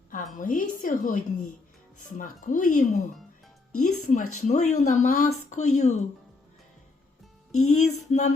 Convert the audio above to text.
А ми сьогодні смакуємо із смачною намазкою. Із